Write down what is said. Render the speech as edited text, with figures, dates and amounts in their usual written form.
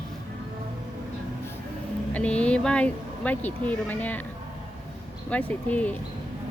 อันนี้ไหว้กี่ที่รู้ไหมเนี่ย ไหว้สี่ที่